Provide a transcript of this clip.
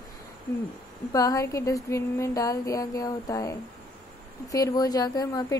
बाहर के डस्टबिन में डाल दिया गया होता है। फिर वो जाकर वहाँ पे।